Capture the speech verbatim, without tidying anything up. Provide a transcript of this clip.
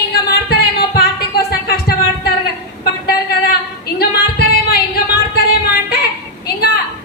ఇంకా మారుతారేమో, పార్టీ కోసం కష్టపడతారు పడ్డారు కదా, ఇంకా మారుతారేమో, ఇంకా మారుతారేమో అంటే ఇంకా.